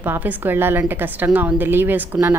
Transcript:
ఆఫీస్కి వెళ్ళాలంటే కష్టంగా ఉంది, లీవ్ వేసుకున్నాను.